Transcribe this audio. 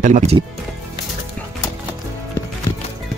Ada 5 biji.